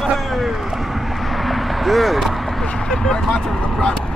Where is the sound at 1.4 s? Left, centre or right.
Centre.